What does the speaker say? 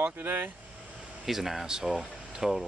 Walk today? He's an asshole. Total.